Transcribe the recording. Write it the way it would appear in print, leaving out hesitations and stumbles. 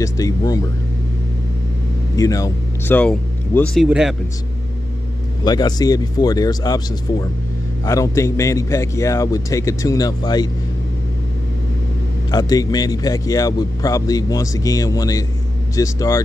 Just a rumor, you know. So we'll see what happens. Like I said before, there's options for him. I don't think Manny Pacquiao would take a tune-up fight. I think Manny Pacquiao would probably once again want to just start.